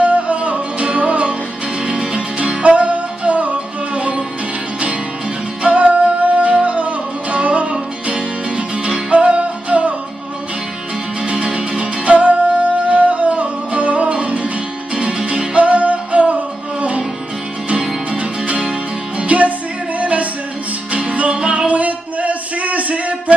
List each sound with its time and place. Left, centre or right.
0.0 s music: right
5.6 s music: right
9.1 s music: right
11.2 s music: right
15.5 s music: right
19.1 s music: right